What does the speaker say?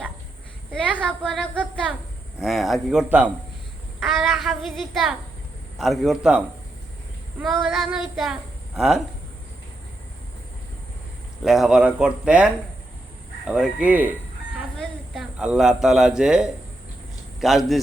লেখাপড়া করতাম। হ্যাঁ, আর কি করতাম? আর হাফিজ দিতাম। আর কি করতাম? মৌলানা হইতাম। আর লেখাপড়া করতেন, আবার কি? হাফেজ হইতাম। আল্লাহ তাআলা যে কাজ।